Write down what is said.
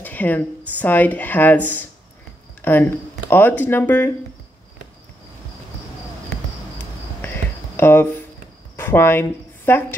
Hand side has an odd number of prime factors.